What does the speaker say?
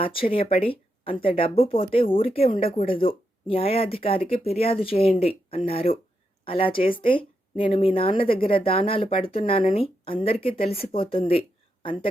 ఆశ్చర్యపడి, అంత డబ్బు పోతే ఊరికే ఉండకూడదు, న్యాయాధికారికి ఫిర్యాదు చేయండి అన్నారు. అలా చేస్తే నేను మీ నాన్న దగ్గర దానాలు పడుతున్నానని అందరికీ తెలిసిపోతుంది. అంత.